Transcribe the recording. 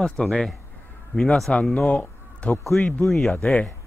ますとね、皆さんの得意分野で。